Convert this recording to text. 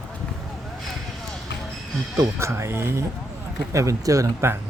มีตั๋วขาย พวก adventure ต่างๆ